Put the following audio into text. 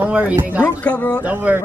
Don't worry, they got Roof cover up. Don't worry.